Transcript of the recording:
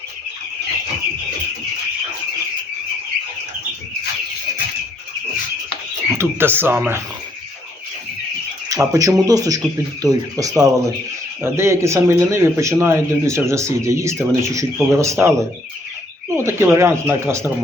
Тут те саме. А по чому досточку під той поставили? Деякі самі ліниві починають, дивлюся, вже сидя їсти, вони чуть-чуть повиростали. Ну, такий варіант якраз нормальний.